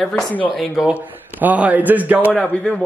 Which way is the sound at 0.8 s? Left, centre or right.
Centre.